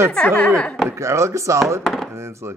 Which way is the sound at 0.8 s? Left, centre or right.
Right.